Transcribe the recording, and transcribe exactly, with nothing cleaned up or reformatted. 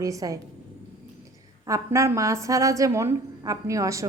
পরিচয়। আপনার মা ছাড়া যেমন আপনি অসম্পূর্ণ।